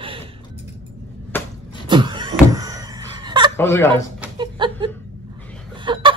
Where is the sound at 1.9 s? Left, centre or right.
Centre.